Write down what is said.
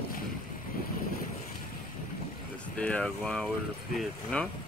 Just there, go and hold the faith, you know?